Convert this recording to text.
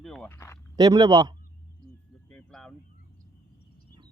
เต็มเลยบ่ ยกเกงเปล่านี่